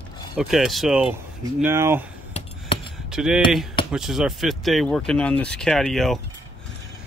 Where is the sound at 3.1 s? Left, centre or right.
Centre.